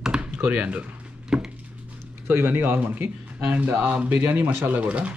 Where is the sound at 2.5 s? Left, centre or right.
Right.